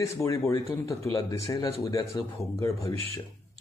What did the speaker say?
बोळी बोळीतून तर तुला दिसेलच उद्याचं भोंगळ भविष्य.